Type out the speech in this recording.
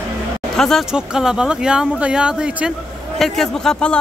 Pazar çok kalabalık. Yağmur da yağdığı için herkes bu kapalı.